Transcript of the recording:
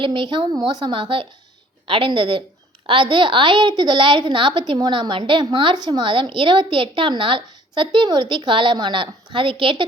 மிகவும் மோசமாக அடைந்தது. அது 1943ஆம் ஆண்டு மார்ச் மாதம் 28ஆம் நாள் சத்தியமூர்த்தி காலமானார். அதை கேட்டு.